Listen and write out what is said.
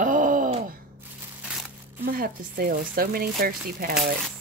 Oh, I'm gonna have to sell so many Thirsty palettes.